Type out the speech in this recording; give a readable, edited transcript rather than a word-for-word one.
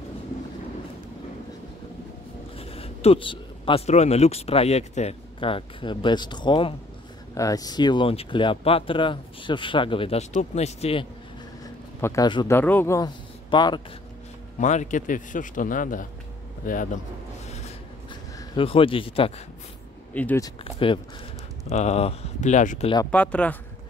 Тут построены люкс-проекты, как Best Home, Sea Lounge Cleopatra. Все в шаговой доступности. Покажу дорогу, парк, маркеты, все, что надо рядом. Выходите так, идете к пляжу Клеопатра.